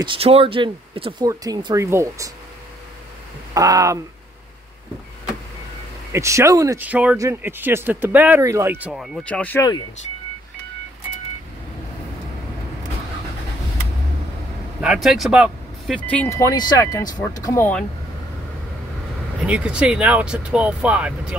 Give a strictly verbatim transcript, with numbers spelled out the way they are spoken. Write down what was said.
It's charging. It's a fourteen three volts. Um, it's showing it's charging. It's just that the battery light's on, which I'll show you. Now it takes about fifteen, twenty seconds for it to come on. And you can see now it's at twelve five, but the